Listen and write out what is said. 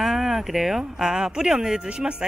아, 그래요? 아, 뿌리 없는 데도 심었어요?